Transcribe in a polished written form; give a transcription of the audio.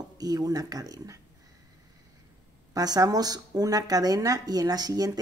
Y una cadena. Pasamos una cadena y en la siguiente